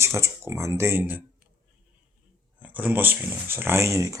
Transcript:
가 조금 안 돼 있는 그런 모습이네요. 그래서 라인이.